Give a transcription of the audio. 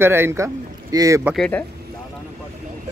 है इनका, ये बकेट है।